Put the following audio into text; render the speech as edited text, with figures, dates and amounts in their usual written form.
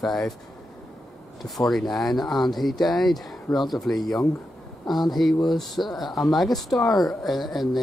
To 49, and he died relatively young, and he was a megastar in